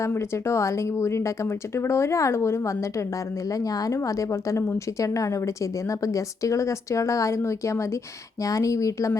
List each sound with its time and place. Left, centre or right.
0.0 s speech: left
3.6 s a woman's voice: left